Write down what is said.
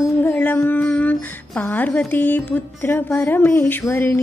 మంగళం. పార్వతీపుత్ర పరమేశ్వరుని.